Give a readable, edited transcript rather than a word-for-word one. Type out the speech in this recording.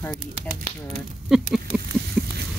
Party ever.